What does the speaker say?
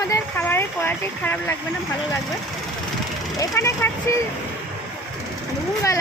আমাদের খাবারের কোয়ালিটি খারাপ লাগবে না, ভালো লাগবে। এখানে খাচ্ছি দুপুরবেলা।